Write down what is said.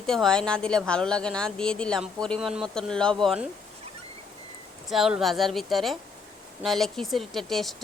হয়, না দিলে ভালো লাগে না। দিয়ে দিলাম পরিমাণ মতন লবণ চাউল ভাজার ভিতরে, নইলে খিচুড়িটা টেস্ট।